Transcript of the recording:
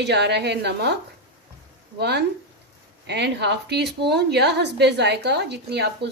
जा रहा है नमक 1.5 टीस्पून या हस्बे जायका, जितनी आपको।